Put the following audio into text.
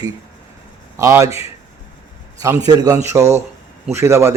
আজ সামশেরগঞ্জ সহ মুর্শিদাবাদ।